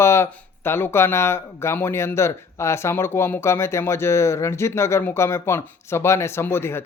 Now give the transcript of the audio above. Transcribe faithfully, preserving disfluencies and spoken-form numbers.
તાલુકાના ગામોની અંદર આ સામળકુવા મુકામે તેમજ રણજીતનગર મુકામે પણ સભાને સંબોધી હતી.